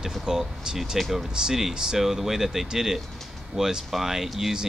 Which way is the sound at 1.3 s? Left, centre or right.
Centre.